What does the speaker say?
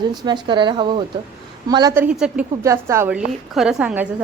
अजून स्मॅश करायला हवं होतं. मला तर ही चटणी खूप जास्त आवडली, खरं सांगायचं.